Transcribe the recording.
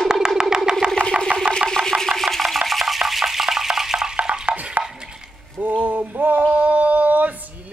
Bombo.